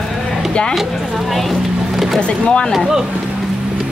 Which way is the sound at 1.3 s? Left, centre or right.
Centre.